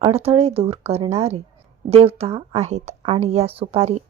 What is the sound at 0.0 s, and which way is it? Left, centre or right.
Speech, right.